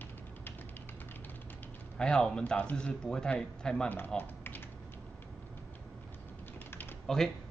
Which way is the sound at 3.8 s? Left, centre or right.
Left.